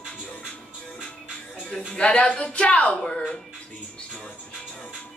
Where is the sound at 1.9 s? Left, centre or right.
Centre.